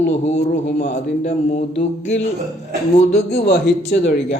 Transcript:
ളുഹൂറുഹുമ, അതിന്റെ മുതുക് വഹിച്ചതൊഴികെ.